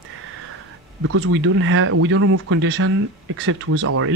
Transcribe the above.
Because we don't remove condition except with our.